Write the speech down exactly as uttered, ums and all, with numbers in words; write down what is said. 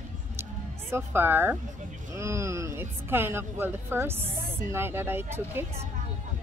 So far, mm, it's kind of, well, the first night that I took it,